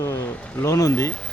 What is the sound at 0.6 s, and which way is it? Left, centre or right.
Speech, left.